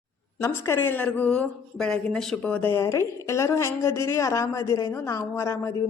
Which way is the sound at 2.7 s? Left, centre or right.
Left.